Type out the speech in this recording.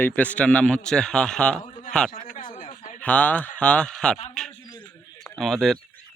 এই পেজটার নাম হচ্ছে হা হা হাট, হা হা হাট। আমাদের।